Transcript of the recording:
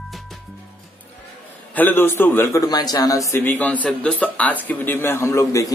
Hello दोस्तों, welcome to my channel CV concept. दोस्तों आज की वीडियो में हम लोग देखेंगे।